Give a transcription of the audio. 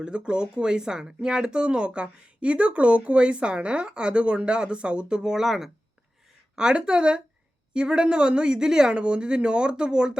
ഇത് clock vice ആണ്. ഇനി അടുത്തത് നോക്കാം. ഇത് ക്ലോക്ക് വൈസ് ആണ്, അതുകൊണ്ട് അത് സൗത്ത് പോളാണ്. അടുത്തത് ഇവിടെ നിന്ന് വന്നു, ഇതിലെയാണ് പോകുന്നത്, ഇത് നോർത്ത് പോൾ.